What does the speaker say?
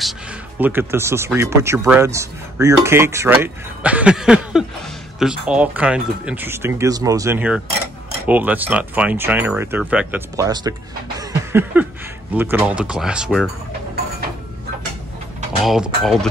Look at this. This is where you put your breads or your cakes, right? There's all kinds of interesting gizmos in here. Oh, that's not fine china right there. In fact, that's plastic. Look at all the glassware. All the